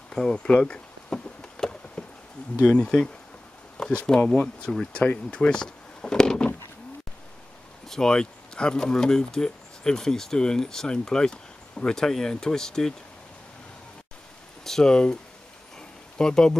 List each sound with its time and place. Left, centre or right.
0.1 s a sound: centre
2.6 s speech: centre
4.9 s a sound: left
7.9 s speech: centre
14.6 s speech: centre
16.2 s speech: centre